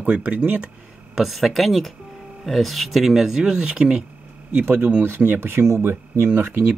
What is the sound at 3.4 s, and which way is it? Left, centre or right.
Speech, centre.